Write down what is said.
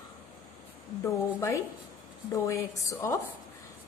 Dou by dou x of.